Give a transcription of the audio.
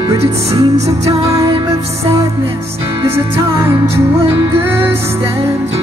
But it seems a time of sadness is a time to understand.